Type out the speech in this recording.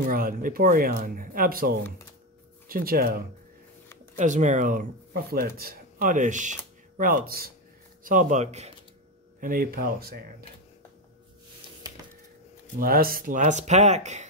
Rod, Vaporeon, Absol, Chinchou, Azumarill, Rufflet, Oddish, Routes, Sawbuck, and a Palossand. Last pack.